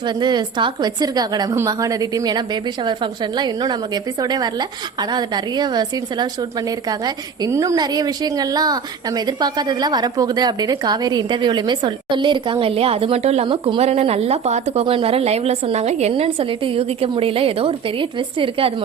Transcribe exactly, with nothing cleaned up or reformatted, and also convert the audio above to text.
வந்து ஸ்டாக் வச்சிருக்காங்க நம்ம மகாநதி டீம். ஏன்னா பேபி ஷவர் ஃபங்க்ஷன்லாம் இன்னும் நமக்கு எபிசோடே வரல. ஆனால் அது நிறைய சீன்ஸ் எல்லாம் ஷூட் பண்ணியிருக்காங்க. இன்னும் நிறைய விஷயங்கள்லாம் நம்ம எதிர்பார்க்காததெல்லாம் வரப்போகுது அப்படின்னு காவேரி இன்டர்வியூலையுமே சொல் சொல்லியிருக்காங்க இல்லையா? அது மட்டும் இல்லாமல் குமரனை நல்லா பார்த்துக்கோங்கன்னு வேற லைவ்ல சொன்னாங்க. என்னன்னு சொல்லிட்டு யூகிக்க முடியல. ஏதோ ஒரு பெரிய ட்விஸ்ட் இருக்கு. அது.